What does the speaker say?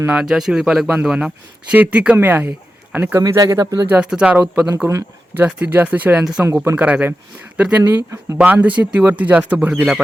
ज्या शेळीपालक बांधवांना शेती कमी आहे आणि कमी जागेत आपल्याला जास्त चारा उत्पादन करून जास्तीत जास्त शेळ्यांचं संगोपन करायचं आहे, तर त्यांनी बांध शेतीवरती जास्त भर दिला पाहिजे.